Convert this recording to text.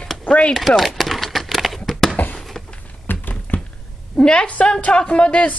Great film. Next, I'm talking about this.